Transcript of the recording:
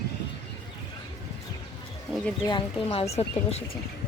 ওই যে দুই আঙ্কেল মাছ ধরতে বসেছে।